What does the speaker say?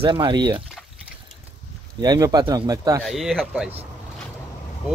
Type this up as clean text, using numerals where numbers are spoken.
Zé Maria. E aí, meu patrão, como é que tá? E aí, rapaz?